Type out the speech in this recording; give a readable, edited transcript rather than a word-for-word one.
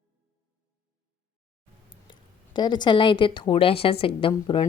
तर चला इथे थोड्याशाच एकदम पुरण.